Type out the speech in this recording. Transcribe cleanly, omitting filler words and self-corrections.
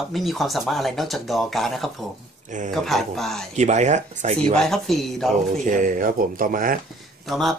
ไม่มีความสามารถอะไรนอกจาก draw การ์ดนะครับผม ก็ผ่านไป กี่ใบฮะใส่กี่ สี่ใบครับสี่ draw โอเค สี่ ครับผมต่อมาฮะ ต่อมา